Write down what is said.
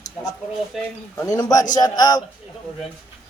Naka-frozen. Kaninong bat, shout out.